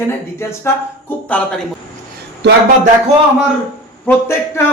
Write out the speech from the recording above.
ডিটেলসটা খুব তাড়াতাড়ি। তো একবার দেখো আমার প্রত্যেকটা।